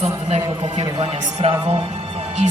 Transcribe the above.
Rozsądnego pokierowania sprawą i